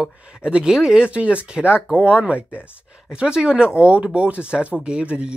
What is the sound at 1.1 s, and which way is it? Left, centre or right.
Speech, right.